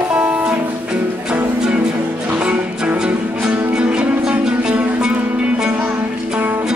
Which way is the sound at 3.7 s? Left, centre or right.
Right.